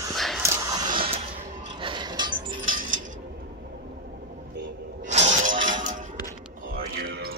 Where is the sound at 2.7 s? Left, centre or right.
Right.